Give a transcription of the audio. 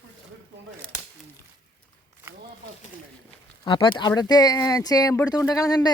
അപ്പം അവിടുത്തെ ചേമ്പ് എടുത്തുകൊണ്ട് കളഞ്ഞിട്ടുണ്ട്.